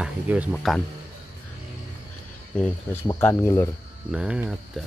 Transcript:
Iki wis mekan. Nih, wis mekan iki, Lur. Nah,